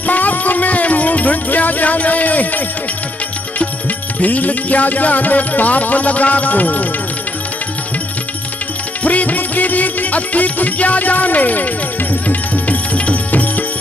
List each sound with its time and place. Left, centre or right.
0.0 s music: left
4.2 s music: left
9.0 s music: left